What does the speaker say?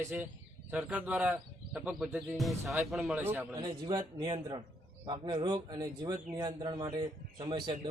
છે. સરકાર દ્વારા ટપક પદ્ધતિની સહાય પણ મળે છે આપણે. અને જીવાત નિયંત્રણ, પાકને રોગ અને જીવાત નિયંત્રણ માટે સમયસર.